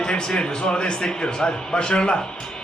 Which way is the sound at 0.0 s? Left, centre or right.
Left.